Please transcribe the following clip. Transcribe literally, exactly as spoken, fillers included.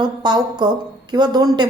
पाव कप किंवा दोन टेबल.